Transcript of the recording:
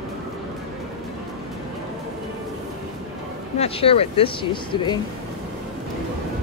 Not sure what this used to be.